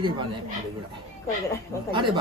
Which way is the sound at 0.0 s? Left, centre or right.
Centre.